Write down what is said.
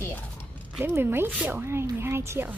Đến mười mấy triệu hay 12 triệu.